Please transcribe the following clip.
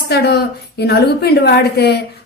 ఈ నలుగు పిండి వాడితే.